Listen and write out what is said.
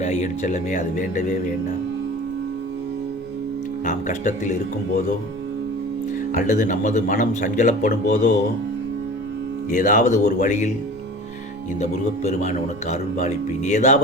என் செல்லமே, அது வேண்டவே வேண்டாம். நாம் கஷ்டத்தில் இருக்கும் போதோ அல்லது நமது மனம் சஞ்சலப்படும் போதோ ஏதாவது ஒரு வழியில் இந்த முருகப்பெருமான் உனக்கு அருள்பாலிப்பேன். ஏதாவது.